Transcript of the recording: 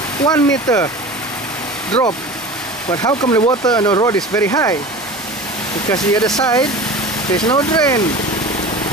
1 meter drop. But how come the water on the road is very high? Because the other side, there's no drain.